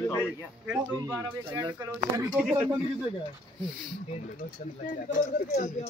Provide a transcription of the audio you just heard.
फिर तुम 12 बजे टेंट क्लोज करके। चंदन की जगह है।